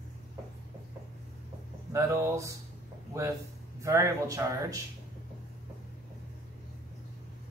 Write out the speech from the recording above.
Metals with variable charge.